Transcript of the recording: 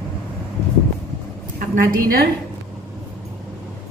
अपना डिनर।